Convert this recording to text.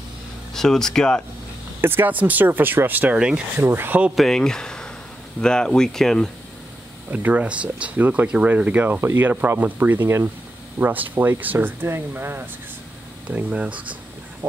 So it's got some surface rust starting, and we're hoping that we can address it. You look like you're ready to go, but you got a problem with breathing in rust flakes or These dang masks. Dang masks.